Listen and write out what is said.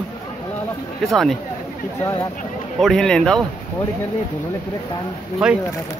के छ अनि? ठिक छ यार। पौडी खेल्ने होइन त अब? पौडी खेल्ने धुलोले पुरै कान खै।